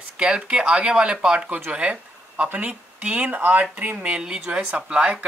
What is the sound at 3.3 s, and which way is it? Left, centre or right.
Speech, right.